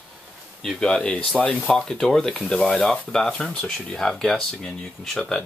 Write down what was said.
You've got a sliding pocket door that can divide off the bathroom, so should you have guests, again, you can shut that